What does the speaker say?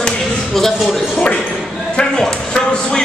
Was that 40? 40. 10 more. Shoulder sweep.